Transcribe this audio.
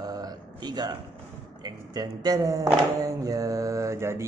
Tiga. Teng teng tereng. Ya, jadi.